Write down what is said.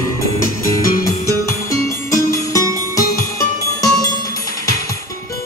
(no speech)